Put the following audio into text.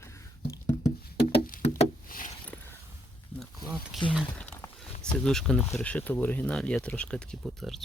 Накладки. Сидушка не перешита в оригіналі, я трошки таки потер.